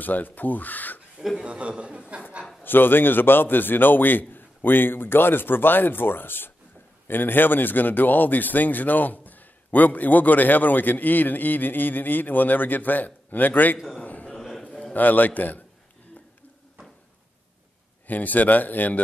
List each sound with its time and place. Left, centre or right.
0.0 s speech: left
1.4 s a man's voice: right
2.6 s a man's voice: left
14.0 s a sound: left
14.3 s a sound: centre
15.0 s speech: left
18.0 s speech: left